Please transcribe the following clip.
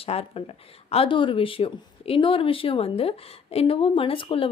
Share பண்ணுறேன். அது ஒரு விஷயம். இன்னொரு விஷயம் வந்து என்னவோ மனசுக்குள்ளே.